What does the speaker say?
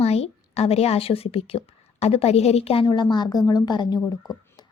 അവരെ ആശ്വസിപ്പിക്കും. അത് പരിഹരിക്കാനുള്ള മാർഗങ്ങളും പറഞ്ഞുകൊടുക്കും.